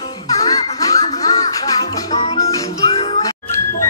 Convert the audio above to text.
Hop, hop, hop like a bunny do.